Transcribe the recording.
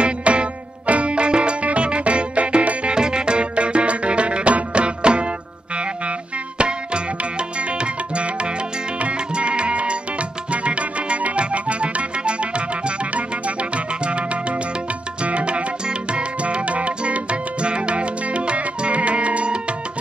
(no speech)